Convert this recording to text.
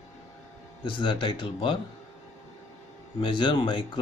This is the title bar. Measure micro.